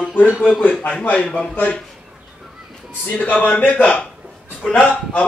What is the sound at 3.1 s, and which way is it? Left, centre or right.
A man's voice, left.